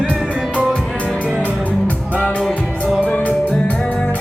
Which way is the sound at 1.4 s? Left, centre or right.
Left.